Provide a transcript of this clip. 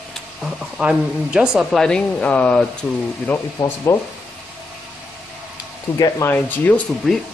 I'm just planning to, you know, if possible, to get my geos to breed.